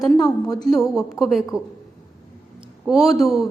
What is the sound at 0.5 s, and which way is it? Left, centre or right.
Speech, centre.